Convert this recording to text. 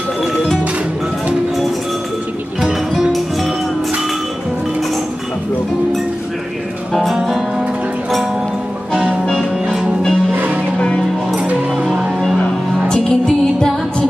Chiquitita.